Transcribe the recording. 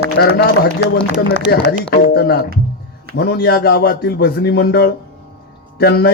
तरणा भाग्यवंत नटे हरी कीर्तनात. म्हणून या गावातील भजनी मंडळ त्यांना.